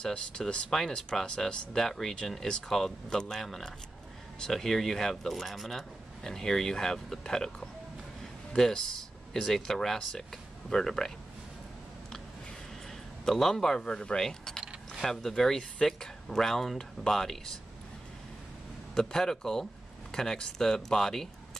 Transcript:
To the spinous process, that region is called the lamina. So here you have the lamina, and here you have the pedicle. This is a thoracic vertebrae. The lumbar vertebrae have the very thick, round bodies. The pedicle connects the body